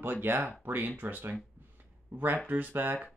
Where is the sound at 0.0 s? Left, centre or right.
Right.